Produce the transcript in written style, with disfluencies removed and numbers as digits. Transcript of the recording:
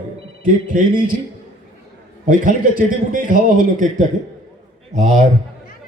Cake খেয়ে নিয়েছি, ওই খানিকটা চেটে পুটেই খাওয়া হলো কেকটাকে। আর।